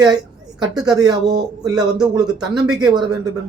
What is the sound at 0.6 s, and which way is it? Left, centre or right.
Speech, centre.